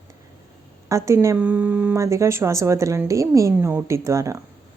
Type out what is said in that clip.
అతి నెమ్మదిగా శ్వాస వదలండి మీ నోటి ద్వారా.